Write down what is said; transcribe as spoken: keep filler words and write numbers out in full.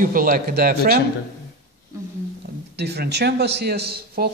Like a diaphragm. Chamber. Different chambers, yes, four.